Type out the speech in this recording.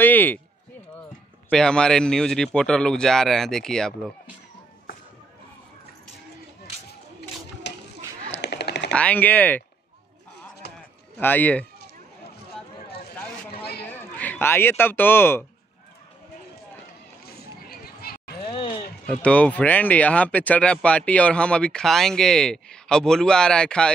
पे हमारे news reporter लोग जा रहे हैं, देखिए आप लोग आएंगे, आइए आइए तब तो। फ्रेंड यहाँ पे चल रहा है पार्टी और हम अभी खाएंगे और भोलुआ आ रहा है खा।